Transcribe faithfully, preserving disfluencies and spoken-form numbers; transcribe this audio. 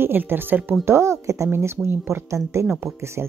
El tercer punto, que también es muy importante, no porque sea el